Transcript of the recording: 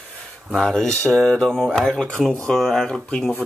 Nou, er is dan nog eigenlijk genoeg, eigenlijk prima voor.